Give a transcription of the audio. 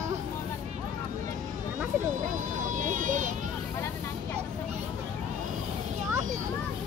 Masih belum.